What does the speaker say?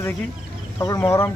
দেখি তখন মহরম।